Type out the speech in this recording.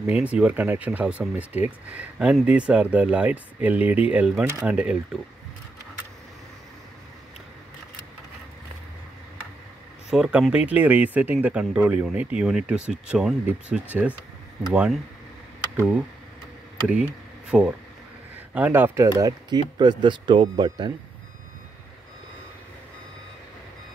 Means your connection have some mistakes. And these are the lights LED L1 and L2. For completely resetting the control unit, you need to switch on dip switches 1, 2, 3, 4, and after that keep press the stop button.